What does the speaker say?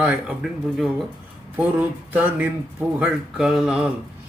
அப்படின்னு புரிஞ்சுக்கோங்க. பொறுத்த நின் புகழ்கலால்.